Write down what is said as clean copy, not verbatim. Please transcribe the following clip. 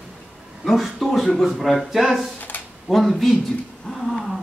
Но что же, возвратясь, он видит?